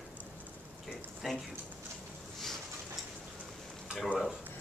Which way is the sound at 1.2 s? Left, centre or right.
Centre.